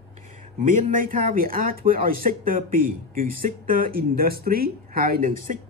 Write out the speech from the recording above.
មានន័យថាវាអាចធ្វើឲ្យ sector 2គឺ sector industry ហើយនិង sector